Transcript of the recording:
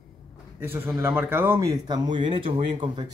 Esos son de la marca Domi, están muy bien hechos, muy bien confeccionados.